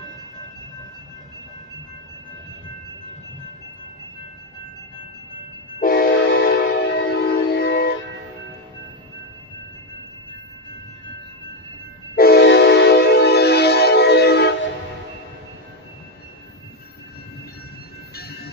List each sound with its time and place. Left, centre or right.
5.8 s train: left
12.2 s train: left
18.1 s train: left